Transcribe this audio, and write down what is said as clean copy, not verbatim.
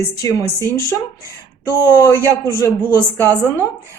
З чимось іншим, то, як уже було сказано,